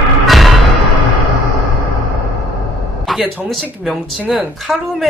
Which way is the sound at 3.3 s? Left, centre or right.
Centre.